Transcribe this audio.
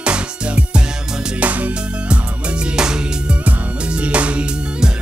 Gangsta family. I'm a G, I'm a G.